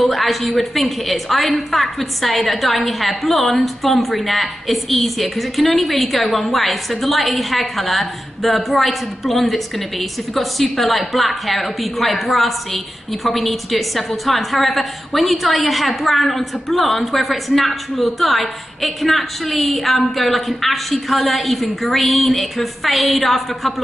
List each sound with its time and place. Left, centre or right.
0.0 s a woman's voice: centre